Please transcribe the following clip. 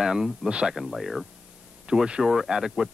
Then the second layer to assure adequate